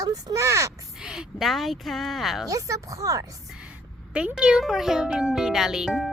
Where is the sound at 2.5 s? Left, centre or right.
Right.